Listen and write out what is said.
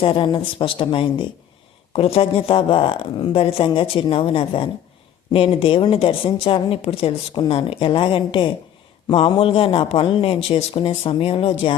అన్నది స్పష్టమైంది. కృతజ్ఞతాభరితంగా చిరునవ్వు నవ్వాను. నేను దేవుణ్ణి దర్శించాలని ఇప్పుడు తెలుసుకున్నాను. ఎలాగంటే, మామూలుగా నా పనులు నేను చేసుకునే సమయంలో.